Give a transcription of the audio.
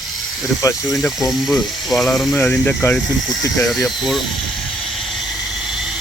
ഒരു പശുവിന്റെ കൊമ്പ് വളർന്ന് അതിന്റെ കഴുത്തിൽ കുത്തിക്കയറിയപ്പോൾ.